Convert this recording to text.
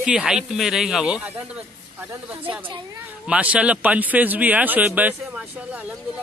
की हाइट में रहेगा वो। अदंत बच्चा भाई। माशाल्लाह पंच फेस भी है शोएब भाई। माशाल्लाह अल्हम्दुलिल्लाह।